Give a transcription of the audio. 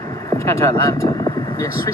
It's going to Atlanta. Yes.